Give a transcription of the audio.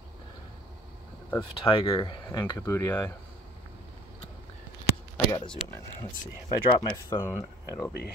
Of tiger and Kabutii. I gotta zoom in. Let's see. If I drop my phone, it'll be